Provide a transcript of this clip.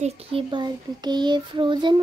देखिए बारबी के ये फ्रोजन।